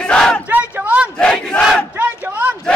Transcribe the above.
జై జవాన్, జై కిసాన్, జై జవాన్.